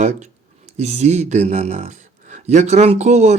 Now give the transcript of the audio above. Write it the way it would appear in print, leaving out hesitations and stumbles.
Зійде на нас, як ранкова.